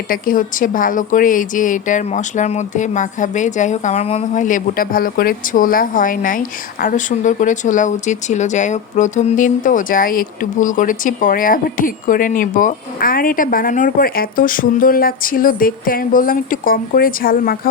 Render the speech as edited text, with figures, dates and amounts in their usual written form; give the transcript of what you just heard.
এটাকে হচ্ছে ভালো করে এই যে এটার মশলার মধ্যে মাখাবে। যাই হোক, আমার মনে হয় লেবুটা ভালো করে ছোলা হয় নাই, আরও সুন্দর করে ছোলা উচিত ছিল। যাই হোক, প্রথম দিন তো যাই একটু ভুল করেছি, পরে আবার ঠিক করে নিব। আর এটা বানানোর পর এত সুন্দর লাগছিল দেখতে, আমি বললাম একটু কম করে ঝাল মাখাও।